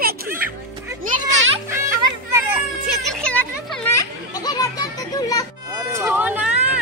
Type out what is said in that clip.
Cycle खेलत रहा ना, अगर रहता तो दूल्हा।